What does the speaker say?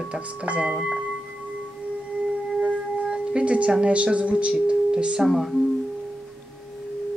Так сказала. Видите, она еще звучит, то есть сама.